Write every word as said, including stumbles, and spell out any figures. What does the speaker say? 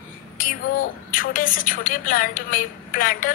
कि वो छोटे से छोटे प्लांट में प्लांटर।